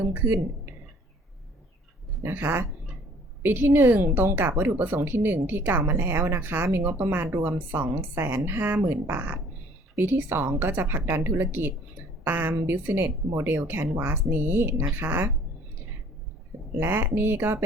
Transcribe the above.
มขึ้น นะคะ ปีที่ 1 ตรงกับวัตถุประสงค์ที่ 1 ที่กล่าวมาแล้วนะคะ มีงบประมาณรวม 250,000 บาท ปีที่ 2 ก็จะผลักดันธุรกิจตาม Business Model Canvas นี้นะคะ และนี่ก็เป็น